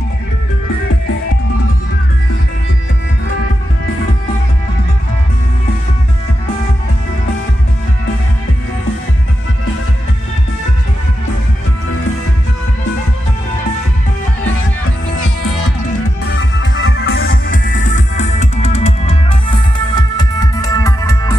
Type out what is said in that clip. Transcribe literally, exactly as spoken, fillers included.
(no speech)